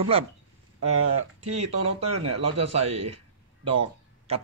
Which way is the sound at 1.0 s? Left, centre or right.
Right.